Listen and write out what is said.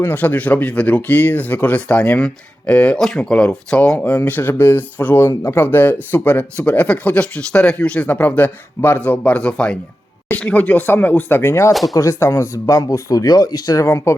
Na przykład już robić wydruki z wykorzystaniem 8 kolorów, co myślę, żeby stworzyło naprawdę super, super efekt, chociaż przy czterech już jest naprawdę bardzo, bardzo fajnie. Jeśli chodzi o same ustawienia, to korzystam z Bambu Studio i szczerze Wam powiem,